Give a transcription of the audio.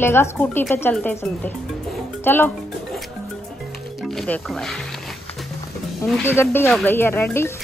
लेगा स्कूटी पे चलते चलते। चलो ये देखो भाई, इनकी गड्डी हो गई है रेडी।